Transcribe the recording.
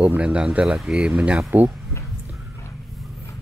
Om dan tante lagi menyapu.